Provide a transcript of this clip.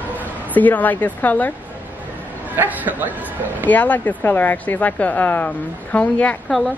So you don't like this color? Actually, I like this color. Yeah, I like this color actually. It's like a cognac color.